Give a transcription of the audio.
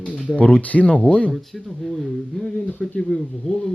Вдарив. По руці ногою? По руці ногою. Ну, він хотів і в голову.